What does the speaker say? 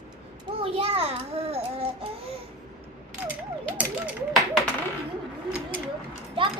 Oh yeah.